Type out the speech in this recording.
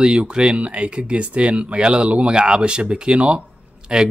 Ukraine ay ka geysteen magaalada lagu magacaabo Shebekino ee.